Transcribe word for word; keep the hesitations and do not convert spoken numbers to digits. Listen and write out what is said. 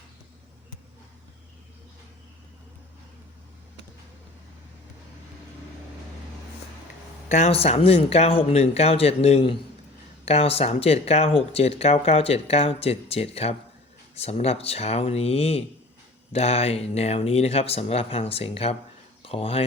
เก้า สาม หนึ่ง เก้า หก หนึ่ง เก้า เจ็ด หนึ่ง เก้า สาม เจ็ด เก้า หก เจ็ด เก้า เก้า เจ็ด เก้า เจ็ด เจ็ด ครับสำหรับเช้านี้ ได้แนวนี้นะครับสำหรับฮั่งเส็งครับ ขอให้